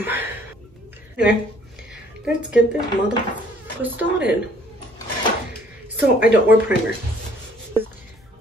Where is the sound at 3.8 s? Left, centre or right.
Centre.